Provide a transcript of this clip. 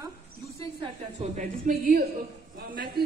दूसरे के साथ टच होता है, जिसमें ये मैसेज।